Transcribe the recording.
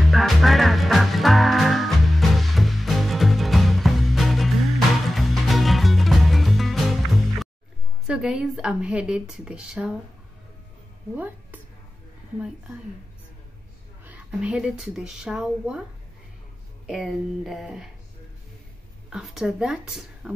So guys, I'm headed to the shower. What? My eyes. I'm headed to the shower, and after that I'm